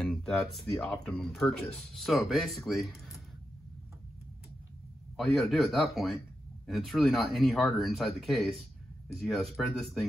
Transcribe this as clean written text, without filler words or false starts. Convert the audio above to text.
And that's the optimum purchase. So basically, all you gotta do at that point, and it's really not any harder inside the case, is you gotta spread this thing.